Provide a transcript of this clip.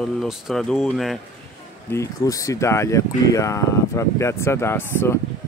Lo stradone di Corso Italia, qui fra Piazza Tasso.